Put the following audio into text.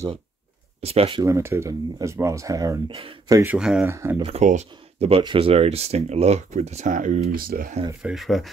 Are especially limited, and as well as hair and facial hair, and of course the Butcher has a very distinct look with the tattoos, the hair, facial hair.